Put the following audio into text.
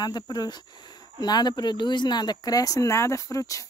Nada produz, nada cresce, nada frutifica.